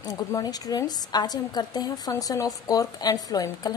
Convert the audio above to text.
Good morning students, आज हम करते हैं function of cork and phloem. कल।